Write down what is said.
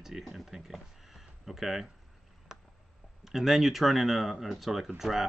And thinking, okay? And then you turn in a sort of like a draft.